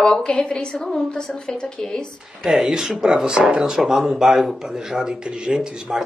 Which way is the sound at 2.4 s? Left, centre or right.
Centre.